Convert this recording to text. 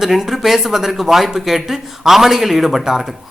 நின்று பேசுவதற்கு வாய்ப்பு கேட்டு அமளியில் ஈடுபட்டார்கள்.